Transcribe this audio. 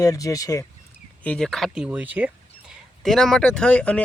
જે છે એ જે ખાતી હોય છે તેના માટે થઈ અને.